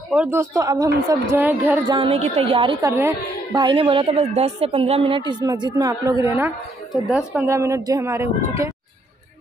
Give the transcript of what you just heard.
और दोस्तों अब हम सब जो है घर जाने की तैयारी कर रहे हैं। भाई ने बोला था बस 10 से 15 मिनट इस मस्जिद में आप लोग रहना, तो 10-15 मिनट जो हमारे हो चुके हैं।